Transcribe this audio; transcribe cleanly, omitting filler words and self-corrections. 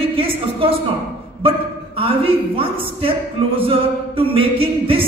Case? Of course not. But are we one step closer to making this